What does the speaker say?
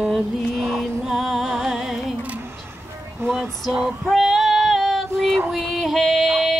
Early light, what so proudly we hailed.